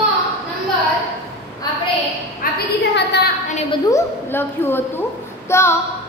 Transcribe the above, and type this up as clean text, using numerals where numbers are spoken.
Number આપણે આપી દીધા હતા અને બધું લખ્યું હતું. તો.